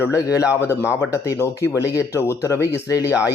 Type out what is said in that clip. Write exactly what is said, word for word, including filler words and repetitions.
உள்ள ஏழாவது மாவட்டத்தை நோக்கி வெளியேற்ற உத்தரவை இஸ்ரேலிய.